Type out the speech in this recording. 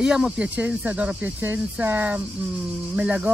Io amo Piacenza, adoro Piacenza, me la godo.